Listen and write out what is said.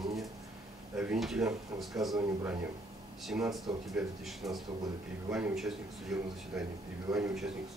Обвинителя высказывание бранью. 17 октября 2016 года. Перебивание участника судебного заседания. Перебивание участника.